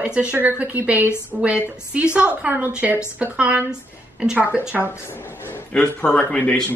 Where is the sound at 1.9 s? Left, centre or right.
Centre.